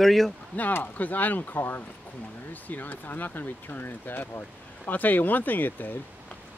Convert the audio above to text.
You? No, because I don't carve corners. You know, I'm not going to be turning it that hard. I'll tell you one thing it did.